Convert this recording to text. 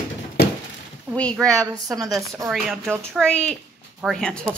We grab some of this Oriental